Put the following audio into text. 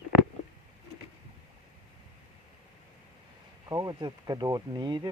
เขาก็จะกระโดดหนี